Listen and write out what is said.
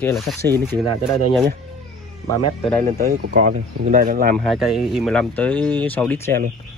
Kia là taxi nó chỉ là tới đây thôi anh em nhé. 3 mét từ đây lên tới của cò thôi. Đây nó làm hai cây i15 tới sau đít xe luôn.